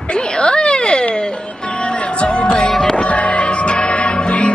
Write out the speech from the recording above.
Turn it up.